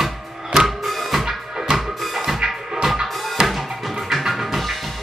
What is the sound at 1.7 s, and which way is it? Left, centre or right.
Music, right.